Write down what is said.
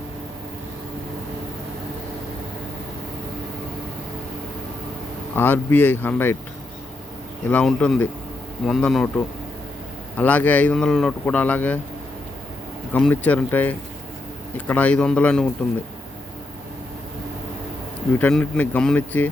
RBI 100 ఇలా ఉంటుంది 100 note. అలాగే 500 నోటు కూడా అలాగే గమనించారంటే ఇక్కడ 500 అని ఉంటుంది. వీటన్నిటిని గమనించి.